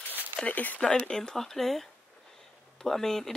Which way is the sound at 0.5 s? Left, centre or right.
Left.